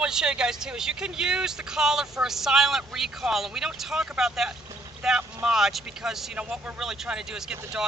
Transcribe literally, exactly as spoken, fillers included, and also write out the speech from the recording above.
Want to show you guys too is you can use the collar for a silent recall, and we don't talk about that that much because you know what we're really trying to do is get the dog.